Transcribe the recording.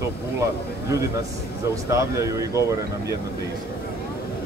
Pula, ljudi nas zaustavljaju i govore nam jedno te isto.